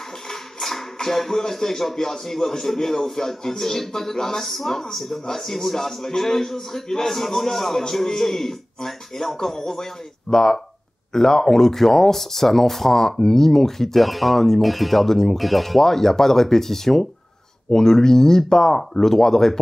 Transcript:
Tiens, vous pouvez rester avec Jean-Pierre, asseyez-vous à côté de lui, il va vous faire une petite J'ai pas de quoi place. m'asseoir. C'est dommage. Bah, si vous là, ça va être joli. J'oserais pas. Si vous là, ça va être joli. Ouais. Et là encore, en revoyant les... Bah, là, en l'occurrence, ça n'enfreint ni mon critère 1, ni mon critère 2, ni mon critère 3. Il n'y a pas de répétition. On ne lui nie pas le droit de répondre.